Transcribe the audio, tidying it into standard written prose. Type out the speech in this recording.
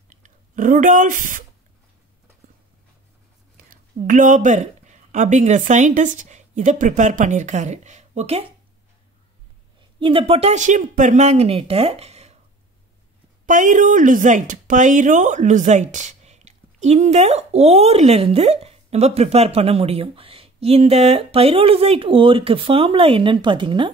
Rudolph குளோபர் அப்படிங்கிற scientist இதை prepare பண்ணியிருக்காரு. ஓகே, இந்த பொட்டாசியம் பெர்மாங்கனேட்டை பைரோலுசைட் இந்த ஓர்லேருந்து நம்ம ப்ரிப்பேர் பண்ண முடியும். இந்த பைரோலுசைட் ஓருக்கு ஃபார்முலா என்னன்னு பார்த்தீங்கன்னா